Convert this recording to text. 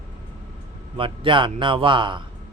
วัดย่านนาวา